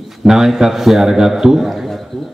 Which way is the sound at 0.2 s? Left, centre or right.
Centre.